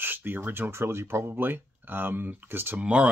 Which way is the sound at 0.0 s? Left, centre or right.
Right.